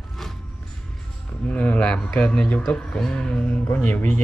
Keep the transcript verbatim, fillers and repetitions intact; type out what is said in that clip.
Cũng làm kênh YouTube cũng có nhiều video.